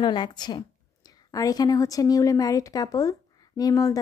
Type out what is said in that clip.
লাগছে। আর এখানে হচ্ছে newly married couple নির্মল।